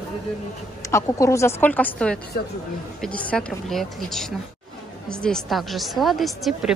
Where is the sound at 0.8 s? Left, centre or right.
Centre.